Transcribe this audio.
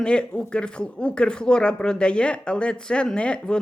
Не Укрфлора продає, але це не воно.